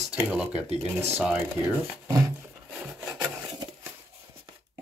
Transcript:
Let's take a look at the inside here.